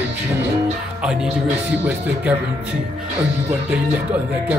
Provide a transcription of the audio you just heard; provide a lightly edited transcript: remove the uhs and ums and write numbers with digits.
G. I need a receipt, where's the guarantee? Only one day left on the guarantee.